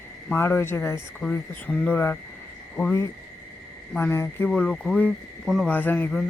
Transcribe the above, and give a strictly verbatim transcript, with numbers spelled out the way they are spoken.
মা রয়েছে গাইস, খুবই সুন্দর আর খুবই মানে কি বলবো, খুবই কোনো ভাষা নেই।